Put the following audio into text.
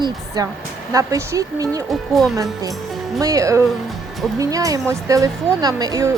Напишіть мені у коменти. Ми обміняємось телефонами і.